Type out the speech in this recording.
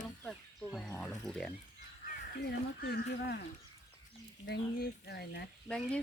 หลวงปู่แหวน อ๋อหลวงปู่แหวน ที่แล้วเมื่อคืนที่ว่า แบงค์ยี่อะไรนะ แบงค์ยี่